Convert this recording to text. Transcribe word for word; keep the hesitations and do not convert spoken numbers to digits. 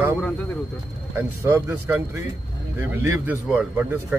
ఊరంతా తిరుగుతారు. And serve this country. They will leave this world, but this country.